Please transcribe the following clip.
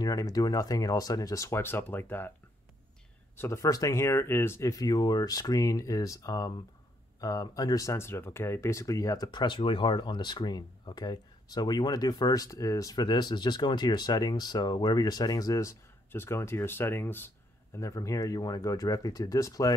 You're not even doing nothing, and all of a sudden it just swipes up like that. So the first thing here is if your screen is undersensitive, okay? Basically, you have to press really hard on the screen, okay? So what you want to do first is for this is just go into your settings. So wherever your settings is, just go into your settings. And then from here, you want to go directly to display.